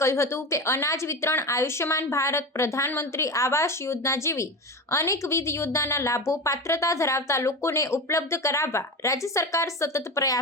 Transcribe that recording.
કહ્યું હતું કે અનાજ વિતરણ, આયુષ્યમાન ભારત, પ્રધાનમંત્રી આવાસ યોજના જેવી અનેકવિધ યોજનાના લાભો પાત્રતા ધરાવતા લોકોને ઉપલબ્ધ કરાવવા રાજ્ય સરકાર સતત પ્રયાસ.